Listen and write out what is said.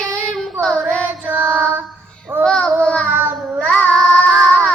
করেছ। ও আল্লাহ।